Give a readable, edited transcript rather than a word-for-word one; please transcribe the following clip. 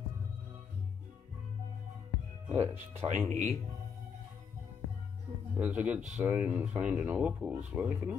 That's tiny. But it's a good sign finding opals, like, isn't